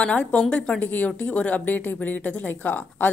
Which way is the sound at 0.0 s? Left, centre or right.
Left.